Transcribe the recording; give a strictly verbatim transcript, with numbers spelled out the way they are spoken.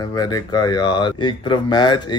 मैंने कहा यार एक तरफ मैच।